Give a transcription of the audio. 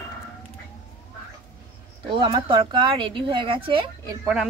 তো আমার তড়কা রেডি হয়ে গেছে। এরপর আমি